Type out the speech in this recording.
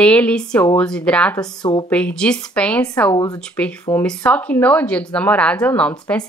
Delicioso, hidrata super, dispensa o uso de perfume, só que no Dia dos Namorados eu não dispensei.